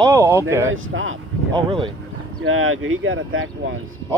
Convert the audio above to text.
Oh, okay. Then I stopped. Oh, really? Yeah, he got attacked once.